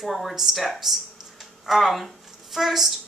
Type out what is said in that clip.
Forward steps. First,